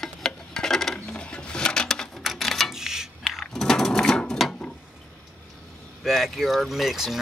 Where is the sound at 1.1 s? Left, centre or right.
Centre.